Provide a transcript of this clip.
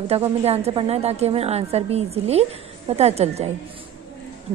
कविता को हमें ध्यान से पढ़ना है ताकि हमें आंसर भी इजीली पता चल जाए।